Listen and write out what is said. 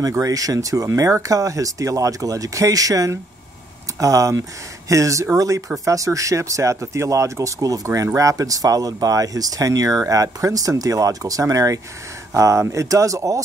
Immigration to America, his theological education, his early professorships at the Theological School of Grand Rapids, followed by his tenure at Princeton Theological Seminary. It does also